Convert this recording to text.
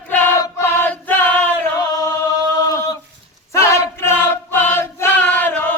Sakrappa.